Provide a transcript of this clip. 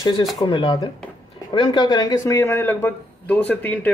अच्छे से इसको मिला दें। अभी हम क्या करेंगे, इसमें ये मैंने लगभग 2 से 3।